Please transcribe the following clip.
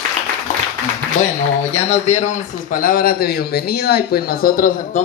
Bueno, ya nos dieron sus palabras de bienvenida y pues nosotros entonces.